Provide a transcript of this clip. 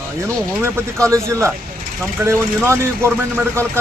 ಏನೂ homeopathy college ಇಲ್ಲ. ನಮ್ಮ ಕಡೆ ಒಂದು ಯುನಾನಿ ಗೌರ್ಮೆಂಟ್ ಮೆಡಿಕಲ್.